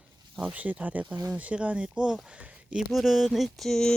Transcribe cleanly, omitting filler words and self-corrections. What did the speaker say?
9시 다 돼가는 시간이고 이불은 일찍.